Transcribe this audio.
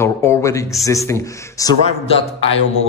Our already existing Survivor.io.